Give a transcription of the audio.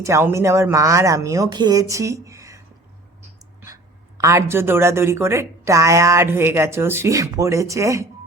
Chowmein আবার মা আর আমিও খেয়েছি। আর্য দৌড়াদৌড়ি করে টায়ার্ড হয়ে গেছে, ও শুয়ে পড়েছে।